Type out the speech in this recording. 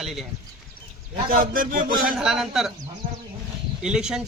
आलेली आहे. उपोषण झाल्यानंतर इलेक्शन.